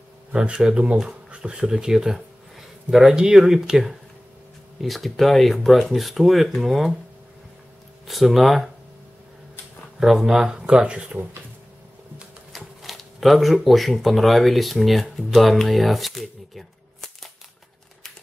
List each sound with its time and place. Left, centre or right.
0.3 s speech: centre
8.1 s speech: centre
9.9 s speech: centre
10.7 s speech: centre
12.5 s speech: centre